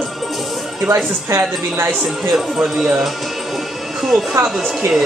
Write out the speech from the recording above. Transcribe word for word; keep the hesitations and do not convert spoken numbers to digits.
He likes his pad to be nice and hip for the uh, cool college kid.